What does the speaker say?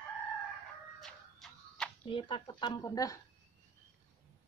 เดี๋ยวตักไปตำก่อนเด้อ